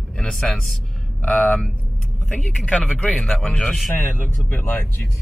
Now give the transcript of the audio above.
In a sense. I think you can kind of agree in that one, Josh. Just saying it looks a bit like GT.